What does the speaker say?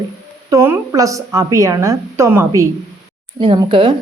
ത്വം പ്ലസ് അപിയാണ് ത്വമപി. ഇനി നമുക്ക്